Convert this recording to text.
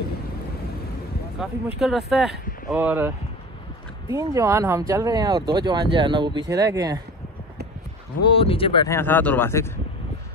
काफ़ी मुश्किल रास्ता है और तीन जवान हम चल रहे हैं और दो जवान जो है ना वो पीछे रह गए हैं, वो नीचे बैठे हैं साथ और वासिक।